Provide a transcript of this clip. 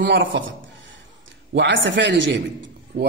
معرب فقط. وعسى فعل جامد.